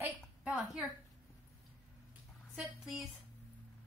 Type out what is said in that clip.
Hey, Bella, here. Sit, please.